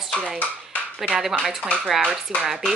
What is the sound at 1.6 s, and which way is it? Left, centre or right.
Speech, left.